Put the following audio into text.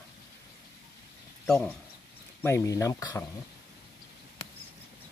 ต้อง ไม่มีน้ำขัง